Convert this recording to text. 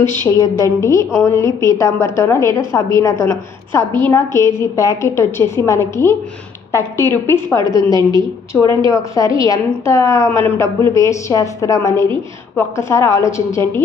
Use చేయొద్దండి. Only పీతాంబర్తోనో లేదా సబీనాతోనో. Sabina KG packet వచ్చేసి మనకి 30 రూపీస్ పడుతుందండి. చూడండి ఒకసారి ఎంత మనం డబ్బులు వేస్ట్ చేస్తున్నాం అనేది ఒక్కసారి ఆలోచించండి.